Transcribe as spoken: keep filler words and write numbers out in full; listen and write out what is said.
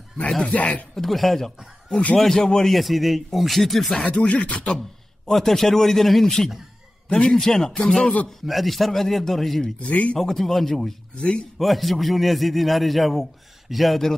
ما عندك حتى حاجة. تقول حاجة. ومشيتي وجابوا لي يا سيدي. ومشيتي بصحة وجهك تخطب. وتمشى الوالد أنا فين نمشي؟ فين نمشي أنا؟ تمزوزط. ما عادش أربعة ديال الدور في جيبي. زيد. هو قلت نبغى نتزوج. زيد. واش زوجوني يا سيدي نهار جابوا جا داروا.